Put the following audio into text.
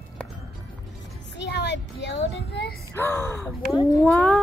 See how I built this? Wow.